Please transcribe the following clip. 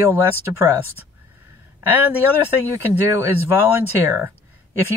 Less depressed. And the other thing you can do is volunteer. If you